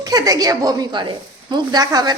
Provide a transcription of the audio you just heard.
খেতে গিয়ে বমি করে, মুখ দেখাবে।